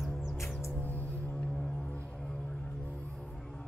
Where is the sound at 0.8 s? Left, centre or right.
Left.